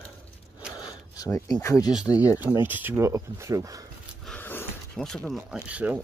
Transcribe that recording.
So it encourages the clematis to grow up and through. So once I've done that like so,